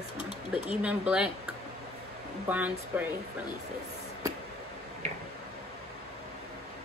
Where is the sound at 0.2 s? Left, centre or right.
Centre.